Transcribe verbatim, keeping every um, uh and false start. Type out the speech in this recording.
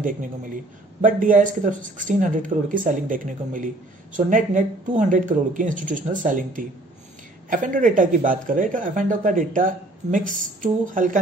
देखने को मिली, but D I S की तरफ से sixteen hundred crore की सेलिंग देखने को मिली। So net net two hundred crore की इंस्टीट्यूशनल सेलिंग थी। F and O data की बात करें तो F and ओ का data mix to हल्का।